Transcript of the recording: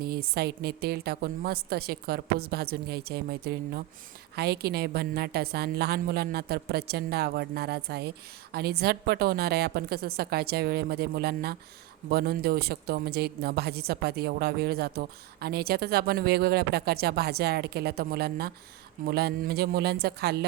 साईडने तेल टाकून मस्त असे खरपूस भाजून घ्यायचे आहे मैत्रिणींनो. आहे की नाही भन्नाट असा, आणि लहान मुलांना तर प्रचंड आवडणाराच आहे आणि झटपट होणार आहे. आपण कसं सकाळच्या वेळेमध्ये मुलांना बनवून देऊ शकतो, म्हणजे भाजी चपाती एवढा वेळ जातो आणि याच्यातच आपण वेगवेगळ्या प्रकारच्या भाज्या ॲड केल्या तर मुलांचं खाल्लं.